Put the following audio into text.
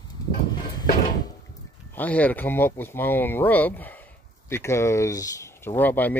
I had to come up with my own rub because the rub I